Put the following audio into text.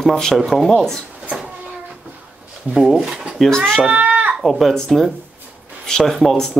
Ma wszelką moc. Bóg jest wszechobecny, wszechmocny.